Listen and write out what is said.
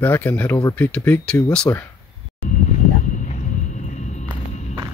Back and head over peak to peak to Whistler.